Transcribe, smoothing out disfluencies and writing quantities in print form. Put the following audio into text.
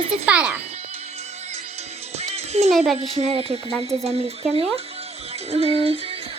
W parach. Mi najbardziej się najlepiej poradzi z Emilkiem, nie? Mhm.